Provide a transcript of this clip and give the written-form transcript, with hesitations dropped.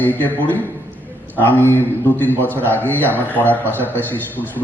এইটে পড়ি। আমি 2-3 বছর আগেই আমার পড়ার পাশাপাশি স্কুল শুরু।